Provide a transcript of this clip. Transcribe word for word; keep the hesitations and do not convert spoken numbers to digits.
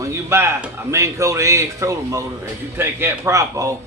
When you buy a Minn Kota Edge trolling motor, as you take that prop off,